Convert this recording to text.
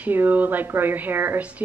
To like grow your hair or